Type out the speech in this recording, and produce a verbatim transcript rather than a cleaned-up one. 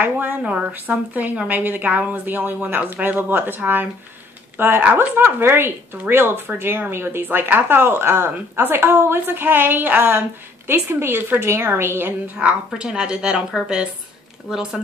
One or something, or maybe the guy one was the only one that was available at the time. But I was not very thrilled for Jeremy with these. Like, I thought, um, I was like, oh, it's okay. Um, these can be for Jeremy, and I'll pretend I did that on purpose. A little something.